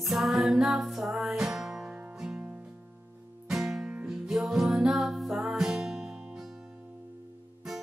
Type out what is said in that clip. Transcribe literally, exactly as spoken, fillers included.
I'm not fine, and you're not fine.